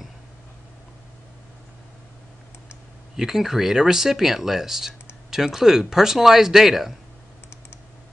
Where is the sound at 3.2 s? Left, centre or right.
Centre.